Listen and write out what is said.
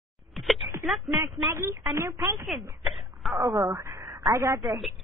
Look, Nurse Maggie, a new patient. Oh, I got the.